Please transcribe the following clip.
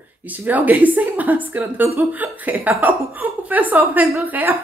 E se tiver alguém sem máscara dando real, o pessoal vai no real.